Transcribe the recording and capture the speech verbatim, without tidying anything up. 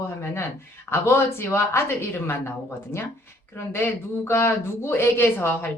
하면은 아버지와 아들 이름만 나오거든요. 그런데 누가 누구에게서 할